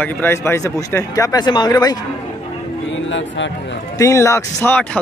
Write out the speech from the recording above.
बाकी प्राइस भाई से पूछते हैं, क्या पैसे मांग रहे हो भाई? 3,60,000। 3,60,000।